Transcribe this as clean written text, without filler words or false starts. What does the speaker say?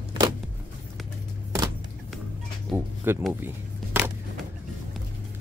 Ooh, good movie.